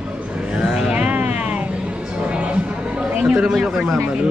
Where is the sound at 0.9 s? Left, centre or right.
Right.